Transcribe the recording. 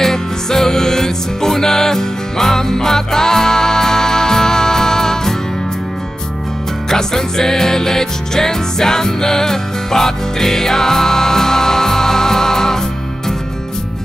Să îți spună mama ta, ca să înțelegi ce înseamnă patria.